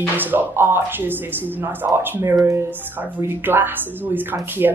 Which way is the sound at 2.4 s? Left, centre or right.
Right.